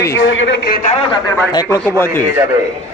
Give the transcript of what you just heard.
1,35,000। যাবে।